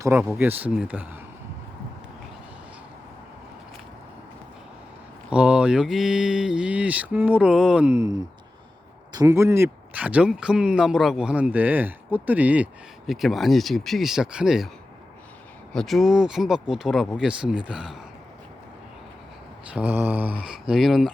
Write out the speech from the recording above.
돌아보겠습니다. 여기 이 식물은 둥근잎 다정큼나무라고 하는데 꽃들이 이렇게 많이 지금 피기 시작하네요. 쭉 한 바퀴 돌아보겠습니다. 자, 여기는